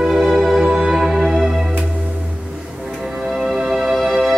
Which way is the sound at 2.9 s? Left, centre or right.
Centre.